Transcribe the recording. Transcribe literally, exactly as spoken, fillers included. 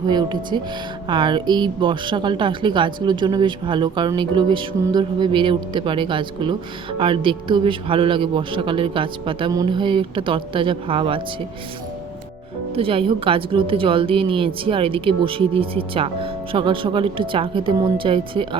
হয়ে উঠেছে। আর এই বর্ষাকালটা আসলে গাছগুলোর জন্য বেশ ভালো, কারণ এগুলো বেশ সুন্দরভাবে বেড়ে উঠতে পারে গাছগুলো, আর দেখতেও বেশ ভালো লাগে বর্ষাকালের গাছপাতা, মনে হয় একটা তরতাজা ভাব আছে। তো যাই হোক, গাছগুলোতে জল দিয়ে নিয়েছি, আর এদিকে বসিয়ে দিয়েছি চা। সকাল সকাল একটু চা খেতে মন চাইছে।